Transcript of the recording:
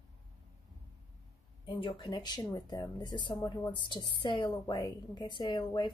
And your connection with them. This is someone who wants to sail away, okay? Sail away.